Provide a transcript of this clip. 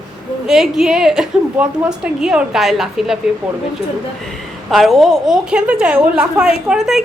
এ গিয়ে বদমাসটা গিয়ে ওর গায়ে লাফিয়ে লাফিয়ে পড়বে শুধু। আর ও ও খেলতে চায়, ও লাফায় করে তাই।